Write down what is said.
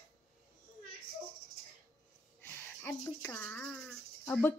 ಅಬ್ಬಕ.